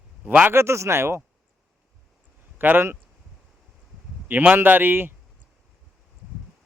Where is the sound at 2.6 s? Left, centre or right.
Right.